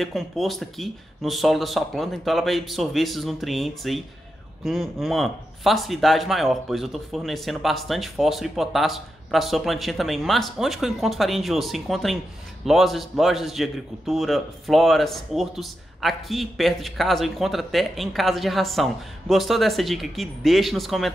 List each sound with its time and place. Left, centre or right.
0.0 s a man's voice: centre